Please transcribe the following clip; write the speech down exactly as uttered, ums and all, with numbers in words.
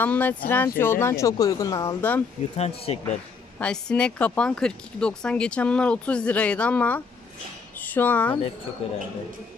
Ben bunları Trendyol'dan çok uygun aldım. Yutan çiçekler. Hani sinek kapan kırk iki doksan. Geçen bunlar otuz liraydı ama şu an Talep çok herhalde.